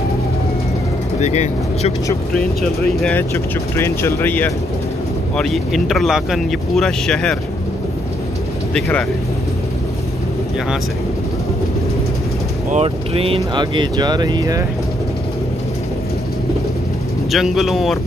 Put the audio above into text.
देखें चुक चुक ट्रेन चल रही है, चुक चुक ट्रेन चल रही है। और ये इंटरलाकन, ये पूरा शहर दिख रहा है यहाँ से। और ट्रेन आगे जा रही है जंगलों और।